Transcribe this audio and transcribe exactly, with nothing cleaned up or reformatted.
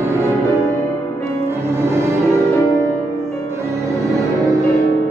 (no speech)